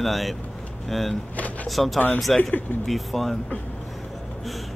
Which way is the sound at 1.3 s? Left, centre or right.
Left.